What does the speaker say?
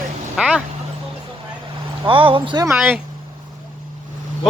ฮะ อ๋อ ผมซื้อใหม่